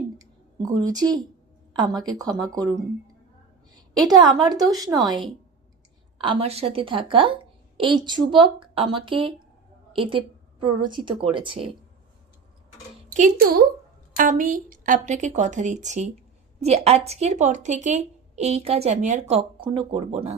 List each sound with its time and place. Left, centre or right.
0.9 s speech: centre
4.0 s a woman's voice: centre
13.1 s a woman's voice: right